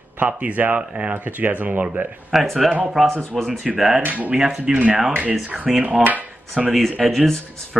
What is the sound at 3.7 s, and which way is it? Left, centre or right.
Speech, centre.